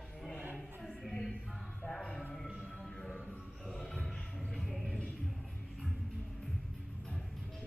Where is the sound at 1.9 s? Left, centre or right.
Centre.